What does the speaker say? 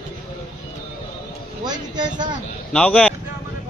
वय किती आहे सांग. नाव काय?